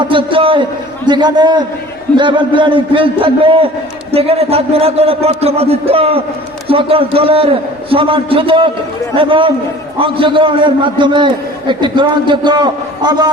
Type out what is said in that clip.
চাই যেখানে level playing field থাকবে, যেখানে থাকবে না কোনো পক্ষপাতিত্ব, সকল দলের সমান সুযোগ এবং অংশগ্রহণের মাধ্যমে একটি গ্রহণযোগ্য। আবার।